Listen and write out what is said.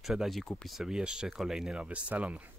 Sprzedać i kupić sobie jeszcze kolejny nowy z salonu.